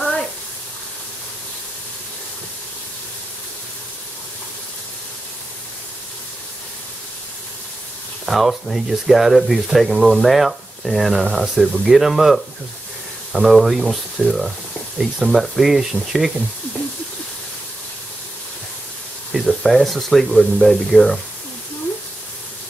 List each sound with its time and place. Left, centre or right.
8.3 s speech: centre
19.3 s speech: centre